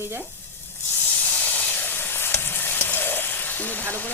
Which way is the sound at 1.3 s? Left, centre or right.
Left.